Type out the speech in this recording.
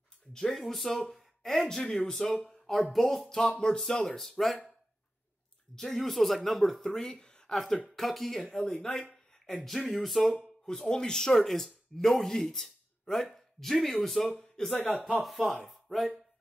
Jey Uso and Jimmy Uso are both top merch sellers, right? Jey Uso is like number 3 after Cucky and LA Knight, and Jimmy Uso, whose only shirt is no yeet, right? Jimmy Uso is like a top 5, right?